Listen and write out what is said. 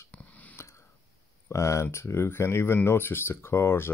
And you can even notice the cars.